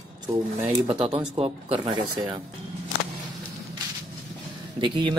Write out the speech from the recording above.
तो मैं ये बताता हूँ इसको आप करना कैसे है। देखिए ये मैं